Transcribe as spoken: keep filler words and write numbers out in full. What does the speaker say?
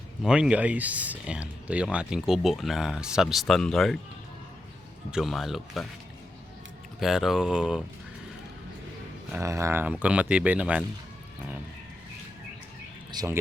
Morning guys. Ayan, ito yung ating kubo na substandard. Medyo malog pa. Pero uh, mukhang matibay naman. Ayan. So ang